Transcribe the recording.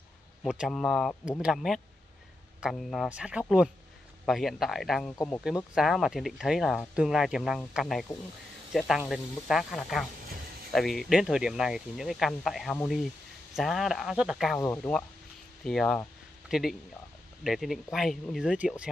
145 m, căn sát góc luôn. Và hiện tại đang có một cái mức giá mà Thiên Định thấy là tương lai tiềm năng căn này cũng sẽ tăng lên mức giá khá là cao. Tại vì đến thời điểm này thì những cái căn tại Harmony giá đã rất là cao rồi, đúng không ạ? Thì Thiên Định để Thiên Định quay cũng như giới thiệu xem.